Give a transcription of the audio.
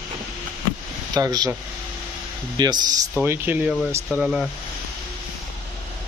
Также без стойки левая сторона.